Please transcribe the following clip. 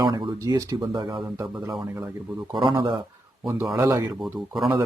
ಬದಲಾವಣೆಗಳು, GST ಬಂದಾಗ ಆದಂಥ ಬದಲಾವಣೆಗಳಾಗಿರ್ಬೋದು, ಕೊರೋನಾದ ಒಂದು ಅಳಲಾಗಿರ್ಬೋದು, ಕೊರೋನಾದಲ್ಲಿ.